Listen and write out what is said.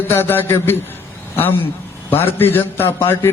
કહેતા હતા કે આમ ભારતીય જનતા પાર્ટી.